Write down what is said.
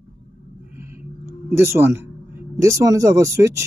This one is our switch.